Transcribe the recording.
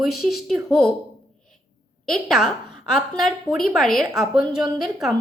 বৈশিষ্ট্য হোক, এটা আপনার পরিবারের আপনজনদের।